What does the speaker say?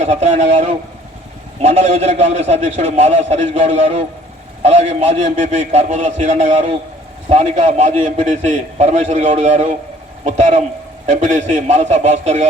సత్యనారాయణ గారు, మండల యువజన కాంగ్రెస్ అధ్యక్షుడు మాదా సరీష్ గౌడ్ గారు, అలాగే మాజీ ఎంపీపీ కార్పోతుల సీనన్న గారు, స్థానిక మాజీ ఎంపీటీసీ పరమేశ్వర్ గౌడ్ గారు, ముత్తారం ఎంపీటీసీ మానస భాస్కర్ గారు.